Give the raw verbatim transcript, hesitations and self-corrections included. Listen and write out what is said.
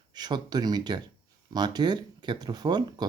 সত্তর মিটার। মাঠের ক্ষেত্রফল কত?